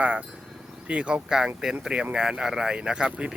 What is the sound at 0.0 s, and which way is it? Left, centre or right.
Speech, right.